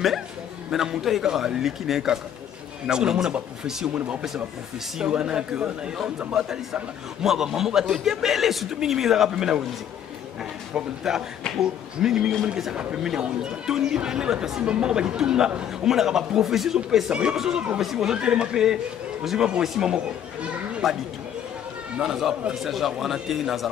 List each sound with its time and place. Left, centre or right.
0.7 s a man's voice: centre
5.0 s a man's voice: right
11.1 s a man's voice: centre
11.4 s speech: centre
12.0 s a man's voice: centre
14.7 s a man's voice: right
17.1 s a man's voice: right
22.0 s a man's voice: centre